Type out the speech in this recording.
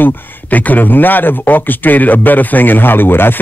They could have not have orchestrated a better thing in Hollywood. I